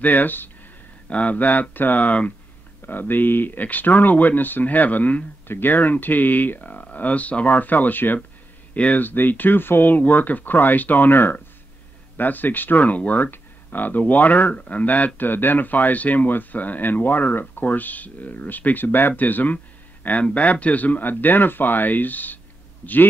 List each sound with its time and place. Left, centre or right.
0.0 s speech: left
1.0 s speech: left
2.9 s speech: left
8.7 s speech: left
9.0 s a man's voice: left